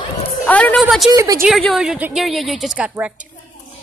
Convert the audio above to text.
I don't know about you, but you just got wrecked.